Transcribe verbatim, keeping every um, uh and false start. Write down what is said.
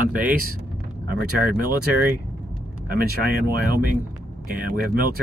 Base. I'm retired military. I'm in Cheyenne, Wyoming, and we have military.